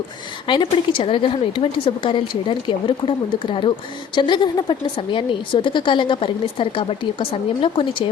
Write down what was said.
అయినప్పటికీ చంద్రగ్రహణం ఎటువంటి శుభకార్యాలు చేయడానికి ఎవరు కూడా ముందుకు రారు. చంద్రగ్రహణం పట్టిన సమయాన్ని సూతక కాలంగా పరిగణిస్తారు కాబట్టి ఈ యొక్క సమయంలో కొన్ని.